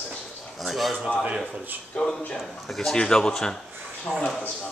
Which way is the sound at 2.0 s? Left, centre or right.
Centre.